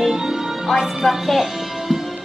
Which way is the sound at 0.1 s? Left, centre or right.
Centre.